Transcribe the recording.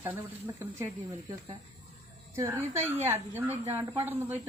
ഇവിടെ നിൽക്കുന്ന ചെടിമലിക്കൊക്കെ ചെറിയ തയ്യ, അധികം വലുതാണ്ട് പടർന്നു പോയിട്ട്.